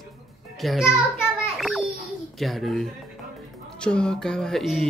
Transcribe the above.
ギャル。超かわいい。ギャル。超かわいい。